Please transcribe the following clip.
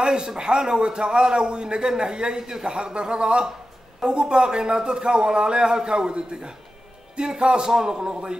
Ilaahay subxaanahu wa tacaala wuu inaga nahiyey dilka xaqdarrada ah. Ugu baaqaynaa dadkaa walaalee halkaa wada dega dilkaa soo noqnoqday.